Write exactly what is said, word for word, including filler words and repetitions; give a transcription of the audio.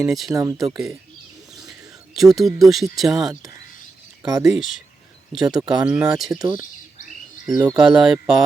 এনেছিলাম তোকে। চতুর্দশী চাঁদ, কাঁদিস যত কান্না আছে তোর, লোকালয় পা।